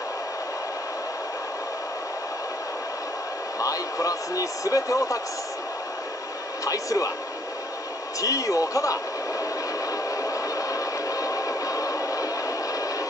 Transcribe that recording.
マイコラスに全てを託す。対するは T 岡田。